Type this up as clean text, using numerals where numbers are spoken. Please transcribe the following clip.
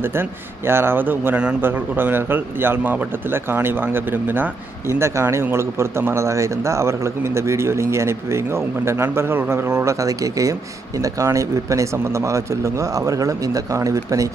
வந்துட்டேன். யாராவது உங்களோட நண்பர்கள் உறவினர்கள் யாழ் மாவட்டத்தில் காணி வாங்க விரும்பினா இந்த காணி உங்களுக்கு பொருத்தமானதாக இருந்தால் அவர்களுக்கும் இந்த வீடியோ லிங்கை அனுப்பி வைங்க. உங்களோட நண்பர்கள் உறவினர்களோட கதை கேட்கையும் இந்த காணி விற்பனை சம்பந்தமாக சொல்லுங்க. அவர்களும் இந்த காணி விற்பனை.